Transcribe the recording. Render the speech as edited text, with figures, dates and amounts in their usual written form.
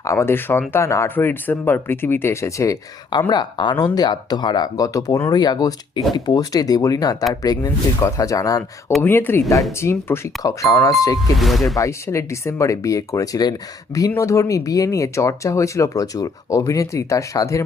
আমাদের সন্তান 18ই ডিসেম্বর পৃথিবীতে এসেছে। আমরা আনন্দে আত্মহারা। গত 15ই আগস্ট একটি পোস্টে দেবলীনা তার প্রেগনেন্সির কথা জানান। অভিনেত্রী তার জিম প্রশিক্ষক শাহনাজ শেখকে 2022 সালের ডিসেম্বরে বিয়ে করেছিলেন। ভিন্নধর্মী বিয়ে নিয়ে চর্চা হয়েছিল প্রচুর। অভিনেত্রী তার সাধের।